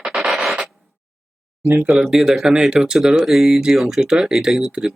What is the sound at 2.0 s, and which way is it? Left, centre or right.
Speech, centre.